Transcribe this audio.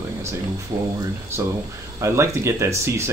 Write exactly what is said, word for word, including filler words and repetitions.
As they move forward. So I'd like to get that C.